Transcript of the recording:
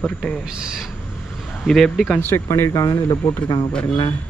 Tyres இதை எப்படி construct பண்ணியிருக்காங்கன்னு இதில் போட்டிருக்காங்க பாருங்களேன்.